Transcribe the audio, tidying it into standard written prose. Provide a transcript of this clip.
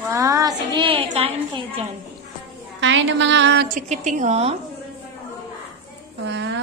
Wow, sige, kain kayo dyan. Kain ng mga chikiting, oh. Wow.